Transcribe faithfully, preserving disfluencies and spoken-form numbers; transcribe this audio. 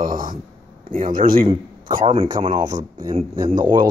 You know, there's even carbon coming off of, and, and the oil.